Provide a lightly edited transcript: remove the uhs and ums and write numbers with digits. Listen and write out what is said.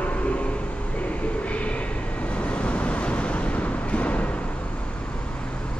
Servizio uscire.